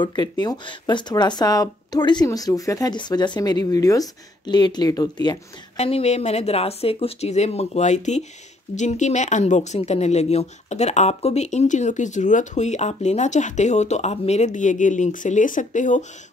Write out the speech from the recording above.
करती हूँ, बस थोड़ी सी मसरूफियत है जिस वजह से मेरी videos late late होती है। एनीवे, मैंने दराज से कुछ चीज़ें मंगवाई थी जिनकी मैं अनबॉक्सिंग करने लगी हूँ। अगर आपको भी इन चीज़ों की ज़रूरत हुई, आप लेना चाहते हो तो आप मेरे दिए गए लिंक से ले सकते हो।